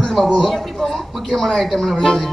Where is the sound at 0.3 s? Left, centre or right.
Centre.